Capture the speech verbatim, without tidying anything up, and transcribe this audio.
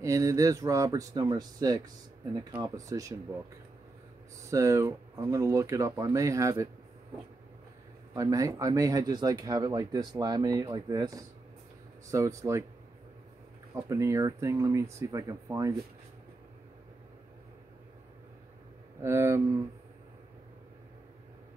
And it is Roberts number six in the composition book. So I'm gonna look it up. I may have it. I may I may have just like have it like this, laminated like this. So it's like up in the air thing. Let me see if I can find it. Um.